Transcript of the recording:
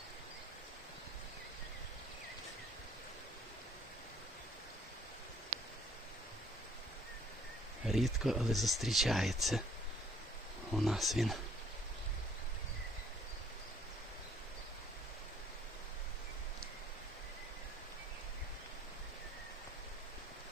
Рідко, але зустрічається у нас він.